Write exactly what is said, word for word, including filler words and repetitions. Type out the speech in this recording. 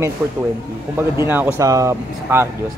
Meant for twenty. Kumbaga din ako sa, sa cardio.